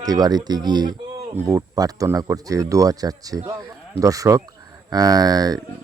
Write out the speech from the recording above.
বাড়িতে গিয়ে ভোট প্রার্থনা করছে, দোয়া চাচ্ছে। দর্শক।